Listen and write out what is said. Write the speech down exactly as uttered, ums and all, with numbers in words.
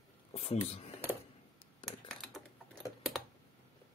Фуз. Так.